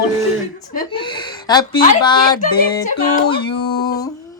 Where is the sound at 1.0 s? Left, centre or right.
Centre.